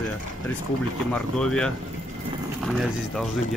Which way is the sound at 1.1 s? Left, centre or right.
Centre.